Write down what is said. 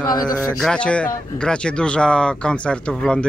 Gracie dużo koncertów w Londynie.